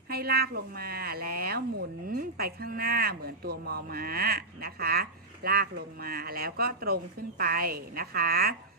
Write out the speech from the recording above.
ให้ลากลงมาแล้วหมุนไปข้างหน้าเหมือนตัวมอม้านะคะ ลากลงมาแล้วก็ตรงขึ้นไปนะคะ